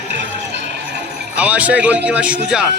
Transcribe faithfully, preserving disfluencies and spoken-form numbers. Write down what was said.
আবার সেই গোলকিপার সুজা।